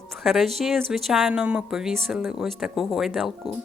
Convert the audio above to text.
В гаражі, звичайно, ми повісили ось таку гойдалку.